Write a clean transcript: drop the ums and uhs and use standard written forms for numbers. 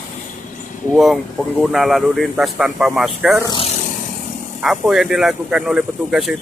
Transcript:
Wong pengguna lalu lintas tanpa masker, apa yang dilakukan oleh petugas itu?